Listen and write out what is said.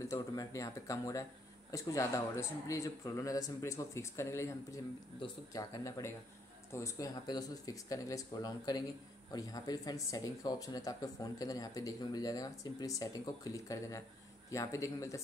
मिलता है ऑटोमेटिकली यहाँ पे कम हो रहा है, इसको ज़्यादा हो रहा है। सिंपली जो प्रॉब्लम रहता है सिंपली इसको फिक्स करने के लिए हम दोस्तों क्या करना पड़ेगा, तो इसको यहाँ पे दोस्तों फिक्स करने के लिए स्क्रॉल डाउन करेंगे और यहाँ पे फ्रेंड्स सेटिंग का ऑप्शन रहता है आपके फ़ोन के अंदर, यहाँ पे देखने को मिल जाएगा। सिंपली सेटिंग को क्लिक कर देना है। तो यहाँ पे देखने को मिलता है।